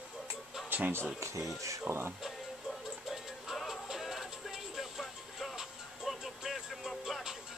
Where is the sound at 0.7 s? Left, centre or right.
Right.